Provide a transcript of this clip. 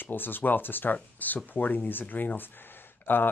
As well to start supporting these adrenals.